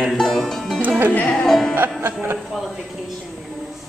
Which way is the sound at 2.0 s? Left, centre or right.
Right.